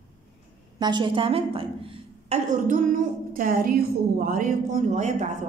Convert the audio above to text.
ماشي يا تامن؟ طيب، الأردن تاريخه عريق ويبعث.